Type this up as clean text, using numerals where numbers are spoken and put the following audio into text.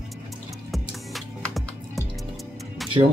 Chegamos.